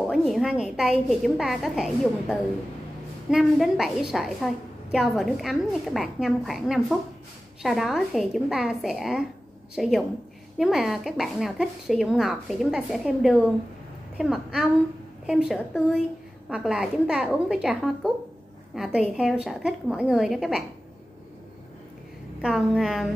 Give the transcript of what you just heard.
Của nhụy hoa nghệ tây thì chúng ta có thể dùng từ 5 đến 7 sợi thôi, cho vào nước ấm nha các bạn, ngâm khoảng 5 phút. Sau đó thì chúng ta sẽ sử dụng. Nếu mà các bạn nào thích sử dụng ngọt thì chúng ta sẽ thêm đường, thêm mật ong, thêm sữa tươi, hoặc là chúng ta uống với trà hoa cúc, tùy theo sở thích của mỗi người đó các bạn. Còn.